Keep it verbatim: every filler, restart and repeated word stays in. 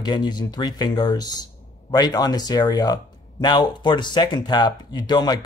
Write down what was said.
Again, using three fingers right on this area. Now for the second tap, you don't let